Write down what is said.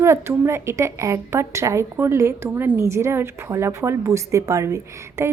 তোমরা এটা একবার ট্রাই করলে তোমরা নিজেরা এর ফলাফল বুঝতে পারবে। তাই।